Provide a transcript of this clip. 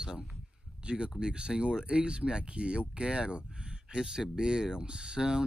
Diga comigo: Senhor, eis-me aqui, eu quero receber a unção.